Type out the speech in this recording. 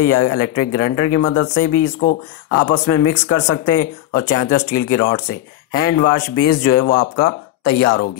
या electric grinder की मदद से भी इसको आपस में मिक्स कर सकते हैं और चाहे तो स्टील की रॉड से। Hand wash base जो है वो आपका तैयार हो गया।